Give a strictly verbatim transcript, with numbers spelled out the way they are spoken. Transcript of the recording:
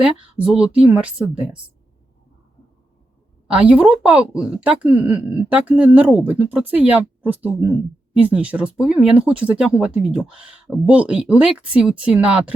Золотий мерседес. А Європа е, так, н- так не, не робить. Ну, про це я просто, ну, пізніше розповім. Я не хочу затягувати відео. Бо лекції ці на